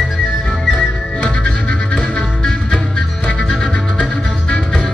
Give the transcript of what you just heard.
(no speech)